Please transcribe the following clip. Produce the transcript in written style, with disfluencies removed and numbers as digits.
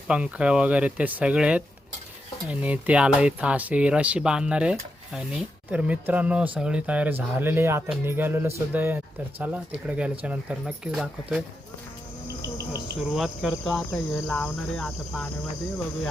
पंख वगैरे ते सगळे आहेत. आणि ते आला इथं अशी रशी बांधणार आहे. आणि तर मित्रांनो, सगळी तयारी झालेली आहे, आता निघालेलं सुद्धा आहे. तर चला, तिकडे गेल्याच्या नंतर नक्कीच दाखवतोय. तर सुरुवात करतो आता, हे लावणार आहे आता पाण्यामध्ये, बघूया.